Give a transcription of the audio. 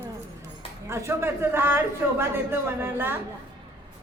अशोकाचं झाड शोभा देतं मनाला.